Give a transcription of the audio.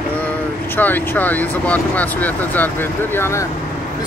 2 ay, 2 ay inzibati məsuliyyətə cəlb edilir. Yəni biz